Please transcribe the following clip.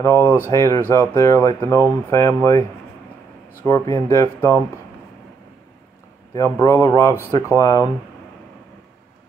And all those haters out there like the Gnome Family, Scorpion Death Dump, the Umbrella Robster Clown.